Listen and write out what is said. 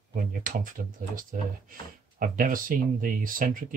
When you're confident, they're just there. I've never seen the Centric